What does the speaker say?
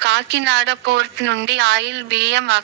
Kakinada port నుండి oil బియ్యం.